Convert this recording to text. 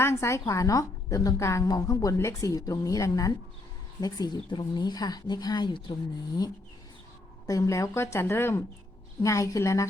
ล่างซ้ายขวาเนาะเติมตรงกลางมองข้างบนเลข4อยู่ตรงนี้ดังนั้น เลข4อยู่ตรงนี้ค่ะ เลข5อยู่ตรงนี้ เติมแล้วก็จะเริ่ม ง่ายขึ้นแล้วนะ